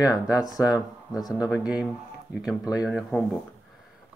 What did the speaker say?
Yeah, that's another game you can play on your Chromebook.